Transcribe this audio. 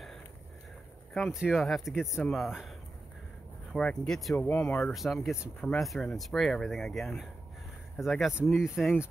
Come to, I'll have to get some, where I can get to a Walmart or something, get some permethrin and spray everything again. As I got some new things.